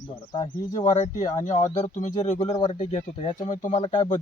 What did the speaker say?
बरं, आता ही जी व्हरायटी आणि ऑदर तुम्ही जे रेग्युलर व्हरायटी घेत होता, याच्यामध्ये तुम्हाला काय बदल?